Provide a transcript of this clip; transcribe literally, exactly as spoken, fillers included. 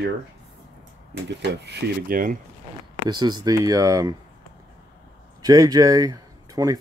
Here, let me get the sheet again. This is the um, J J twenty.